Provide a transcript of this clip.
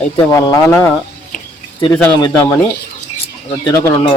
అయితే వాళ్ళ నాన్న చెరిసగం ఇద్దామని చెరొక రెండు.